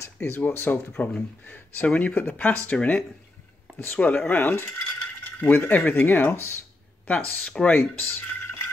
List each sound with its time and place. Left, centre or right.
0.0 s speech: left
7.1 s speech: centre